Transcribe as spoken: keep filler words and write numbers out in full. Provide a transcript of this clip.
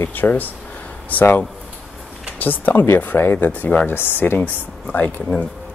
Pictures. So just don't be afraid that you are just sitting like in